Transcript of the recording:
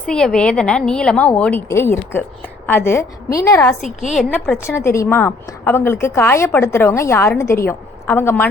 வேதனை நீளமாக ஓடிட்டே இருக்குது. அது மீன ராசிக்கு என்ன பிரச்சனை தெரியுமா? அவங்களுக்கு காயப்படுத்துகிறவங்க யாருன்னு தெரியும். அவங்க.